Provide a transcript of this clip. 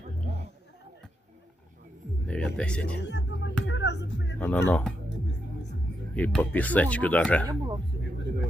9-10. Воно. І по пісечку даже.